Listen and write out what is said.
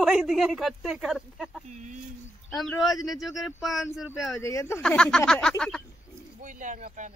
वही दिए इकट्ठे करके। हम रोज ने जो करे 500 रुपया हो जाइए तो। वही लहंगा पहन।